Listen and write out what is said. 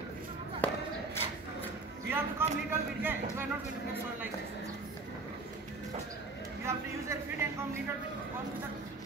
You have to come little bit, yeah? You are not going to play shot like this. You have to use your feet and come little bit, come to the.